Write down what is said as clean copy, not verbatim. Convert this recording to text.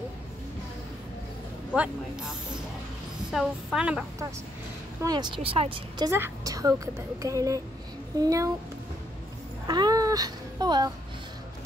What? So fun about this. It only has two sides. Does it have Toca Boca in it? Nope. Ah, oh well.